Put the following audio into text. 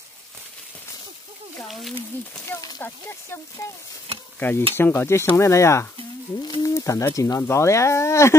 Cả gì xong có chứ xong đây này à? Thằng đó chỉ nó gió đấy.